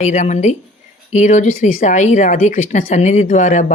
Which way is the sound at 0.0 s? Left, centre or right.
Left.